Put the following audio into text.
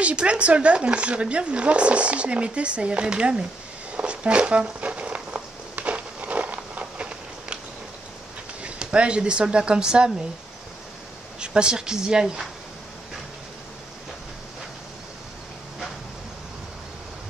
J'ai plein de soldats, donc j'aurais bien voulu voir si je les mettais, ça irait bien, mais je pense pas. Ouais, j'ai des soldats comme ça, mais je suis pas sûre qu'ils y aillent.